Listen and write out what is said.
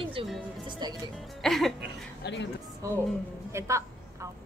人数も映してあげるよ。ありがとう。そう。下手。